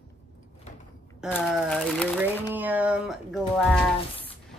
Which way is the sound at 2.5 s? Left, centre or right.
Centre.